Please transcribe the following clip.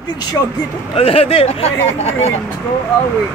Big shaggy to. Ano, di. Rain, rain, go away.